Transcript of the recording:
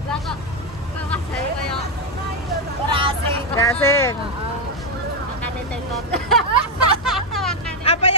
Lah kok wajahe kaya ora asing. Gak asing. Makane tekon. Apa?